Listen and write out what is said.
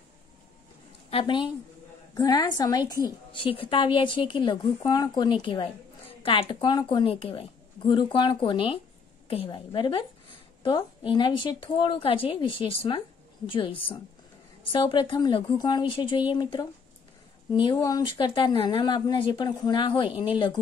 આપણે ઘણા સમયથી શીખતા આવ્યા છીએ કે લઘુકોણ કોને કહેવાય, કાટકોણ કોને કહેવાય, ગુરુકોણ કોને કહેવાય, બરાબર? તો એના વિશે થોડુંક આજે વિશેષમાં જોઈશું. સૌપ્રથમ લઘુકોણ વિશે જોઈએ મિત્રો. 90 અંશ કરતા નાના માપના જે પણ ખૂણા હોય એને લઘુ.